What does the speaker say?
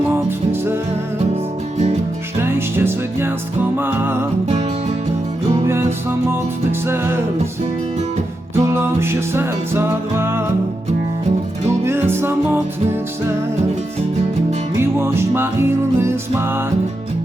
Samotnych serc szczęście swe gniazdko ma. W klubie samotnych serc tulą się serca dwa. W klubie samotnych serc miłość ma inny smak.